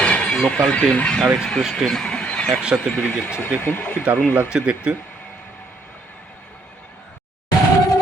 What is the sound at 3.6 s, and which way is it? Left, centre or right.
Speech, left.